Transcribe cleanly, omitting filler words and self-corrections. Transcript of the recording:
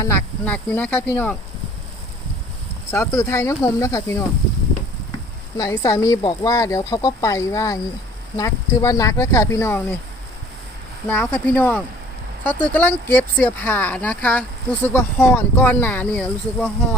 หนักหนักอยู่นะคะพี่น้อง สาวตือไทยน้ำหอมนะคะพี่น้อง ไหนสามีบอกว่าเดี๋ยวเขาก็ไปว่าอย่างนี้นักถือว่านักแล้วค่ะพี่น้องนี่ หนาวค่ะพี่น้อง สาวตือกำลังเก็บเสื้อผ้านะคะ รู้สึกว่าฮ้อนก้อนหนาเนี่ยรู้สึกว่าฮ้อน